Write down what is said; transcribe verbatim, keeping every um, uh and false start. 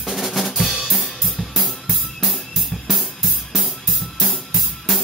(no speech)